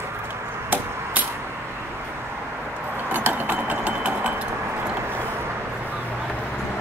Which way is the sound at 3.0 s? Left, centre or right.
Right.